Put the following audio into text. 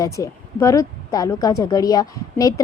છે. ભરૂચ તાલુકા ઝઘડિયા નેત્રંગ.